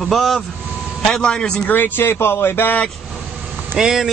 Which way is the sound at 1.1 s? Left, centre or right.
Centre.